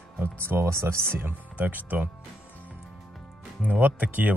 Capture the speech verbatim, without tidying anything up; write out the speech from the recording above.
От слова совсем. Так что, ну, вот такие.